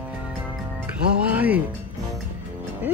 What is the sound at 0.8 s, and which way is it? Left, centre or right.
Music, centre.